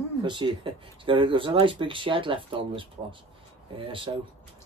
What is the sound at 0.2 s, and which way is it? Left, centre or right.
Speech, centre.